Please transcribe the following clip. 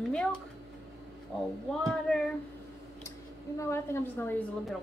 Milk or water. You know, I think I'm just gonna use a little bit of